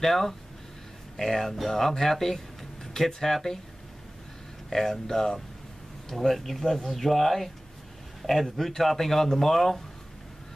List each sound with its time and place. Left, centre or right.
0.0 s speech: centre
4.6 s speech: centre
6.0 s speech: centre
8.5 s speech: centre